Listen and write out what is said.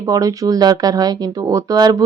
বড় চুল দরকার হয়, কিন্তু ও তো আর।